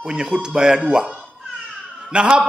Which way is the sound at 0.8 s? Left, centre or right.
Right.